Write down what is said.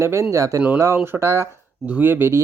নেবেন যাতে নোনা অংশটা ধুয়ে বেরিয়ে।